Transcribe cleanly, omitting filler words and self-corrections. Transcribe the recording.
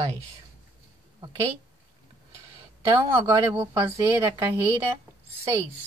Baixo, ok? Então, agora eu vou fazer a carreira 6.